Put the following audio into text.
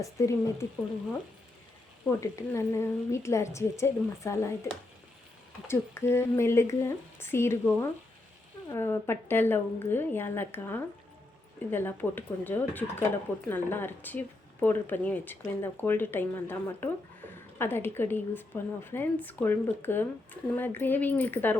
கஸ்தூரி மேத்தி போடுவோம். போட்டுட்டு நான் வீட்டில் அரைச்சி வச்ச இது மசாலா. இது சுக்கு, மிளகு, சீரகம், பட்டை, லவங்கு, ஏலக்காய் இதெல்லாம் போட்டு கொஞ்சம் சுக்கெல்லாம் போட்டு நல்லா அரைச்சி பவுடர் பண்ணி வச்சுக்குவேன். இந்த கோல்டு டைம் வந்தால் மட்டும் அதை அடிக்கடி யூஸ் பண்ணுவோம் ஃப்ரெண்ட்ஸ். குழம்புக்கு இந்த மாதிரி கிரேவிங்களுக்கு தான்.